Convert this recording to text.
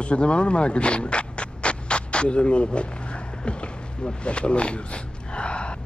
Söyledim ben onu merak ediyorum. Gözlerinden öper. Başarılar diliyoruz.